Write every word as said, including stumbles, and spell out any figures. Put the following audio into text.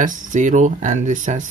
zero and this has.